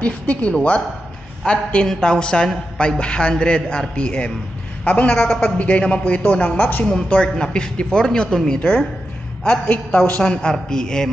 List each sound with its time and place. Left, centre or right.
0.0 s a man's voice: left
8.5 s a man's voice: left
9.9 s a woman's voice: left